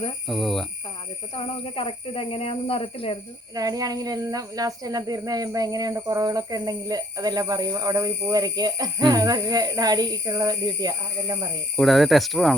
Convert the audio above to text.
ഉവ്വ് ഉവ്വ്. ആദ്യത്തെ തവണ ഒക്കെ കറക്റ്റ് ഇത് എങ്ങനെയാണെന്ന് അറിയത്തില്ലായിരുന്നു. ഡാഡിയാണെങ്കിൽ എല്ലാം ലാസ്റ്റ് എല്ലാം തീർന്നു കഴിയുമ്പോൾ എങ്ങനെയുണ്ട്, കുറവുകളൊക്കെ ഉണ്ടെങ്കിൽ അതെല്ലാം പറയും. അവിടെ പോയി പൂ വരയ്ക്ക്, അതൊക്കെ ഡാഡിക്കുള്ള ഡ്യൂട്ടിയാണ്, അതെല്ലാം പറയും. കൂടാതെ ടെസ്റ്ററുമാണ്.